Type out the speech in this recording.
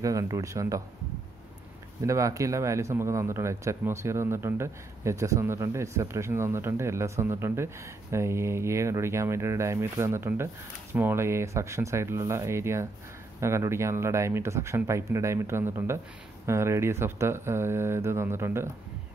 കണ്ടുപിടിച്ചു കണ്ടോ. ഇതിന്റെ ബാക്കിയെല്ലാ വാല്യൂസും നമുക്ക് തന്നിട്ടുണ്ട്. എച്ച് അറ്റ്മോസ്ഫിയർ തന്നിട്ടുണ്ട്, HS തന്നിട്ടുണ്ട്, എച്ച് സെപ്പറേഷൻ തന്നിട്ടുണ്ട്, LS തന്നിട്ടുണ്ട്, എ കണ്ടുപിടിക്കാൻ വേണ്ടിയിട്ട് ഡയമീറ്റർ തന്നിട്ടുണ്ട്, small A suction സൈഡിലുള്ള ഏരിയ കണ്ടുപിടിക്കാനുള്ള ഡയമീറ്റർ, സക്ഷൻ പൈപ്പിന്റെ ഡയമീറ്റർ തന്നിട്ടുണ്ട്, radius of the ഇത് തന്നിട്ടുണ്ട്.